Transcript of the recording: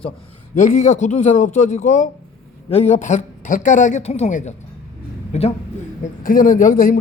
그래서 여기가 굳은 살 없어지고 여기가 발가락이 통통해졌어. 그죠? 그전에는 여기다 힘을.